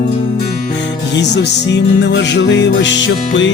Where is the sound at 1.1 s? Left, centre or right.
Left.